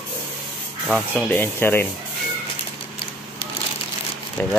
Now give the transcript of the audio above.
Langsung diencerin.